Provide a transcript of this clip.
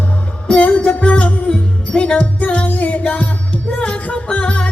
แล้วจะปล้ำให้หนักใจ อย่า เลือกเข้าป่า